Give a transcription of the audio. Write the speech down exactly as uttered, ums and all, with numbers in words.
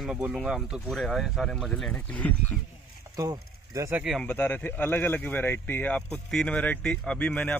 मैं बोलूँगा, हम तो पूरे आए सारे मजे लेने के लिए। तो जैसा कि हम बता रहे थे, अलग अलग वैरायटी है। आपको तीन वैरायटी अभी मैंने।